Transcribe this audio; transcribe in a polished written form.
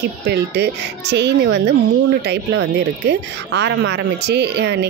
Hip belt, chain வந்து 3 டைப்பில் வந்து இருக்குது. ஆரம் ஆரம்பித்து.